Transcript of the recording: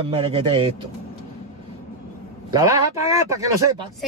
Merequete esto. La vas a pagar para que lo sepas.